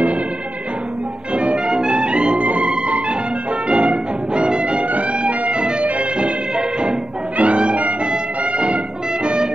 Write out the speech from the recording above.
(no speech)